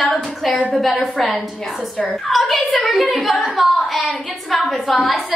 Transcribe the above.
That'll declare the better friend, sister. Okay, so we're gonna go to the mall and get some outfits while I sit